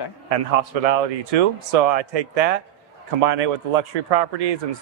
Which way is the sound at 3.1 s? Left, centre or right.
Right.